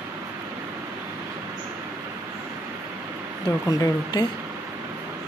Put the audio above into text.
2 कुंडे उल्टे।